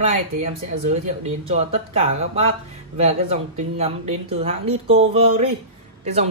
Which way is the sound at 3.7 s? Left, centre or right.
Centre.